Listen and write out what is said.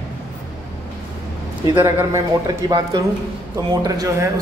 इधर अगर मैं मोटर की बात करूं तो मोटर जो है।